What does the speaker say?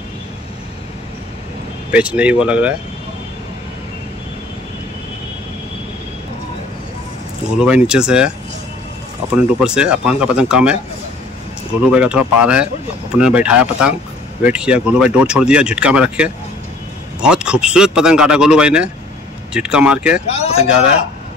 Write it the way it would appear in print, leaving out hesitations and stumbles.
पेच नहीं हुआ लग रहा है। गोलू भाई नीचे से है, अपोनेंट ऊपर से। अपोनेंट का पतंग कम है, गोलू भाई का थोड़ा पार है। अपोनेंट ने बैठाया पतंग, वेट किया, गोलू भाई डोर छोड़ दिया, झटका में रखे। बहुत खूबसूरत पतंग काटा गोलू भाई ने, झटका मार के पतंग जा रहा है।